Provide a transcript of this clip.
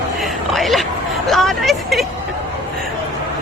โอ้ยรอด้วยสิ